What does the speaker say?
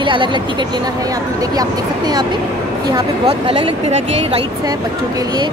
अलग अलग टिकट लेना है। यहाँ पे देखिए, आप देख सकते हैं यहाँ पे कि यहाँ पे बहुत अलग अलग तरह के राइड्स हैं बच्चों के लिए।